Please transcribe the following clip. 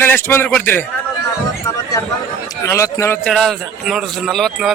ಎಷ್ಟು ಬಂದ್ರೆ ಕೊಡ್ತೀರಿ? 40, 42 ಆದ ನೋಡ್ರಿ ಸರ್, 40.